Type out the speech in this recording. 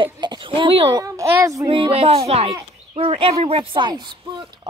We on every website. We're on every website. Facebook.